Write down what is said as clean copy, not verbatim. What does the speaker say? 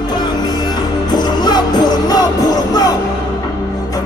Put 'em up, put 'em up, put 'em up.